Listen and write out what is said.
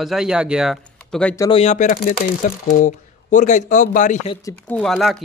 मज़ा ही आ गया। तो गाइस चलो यहाँ पे रख देते हैं इन सबको। और गाइस अब बारी है चिपकू वाला की।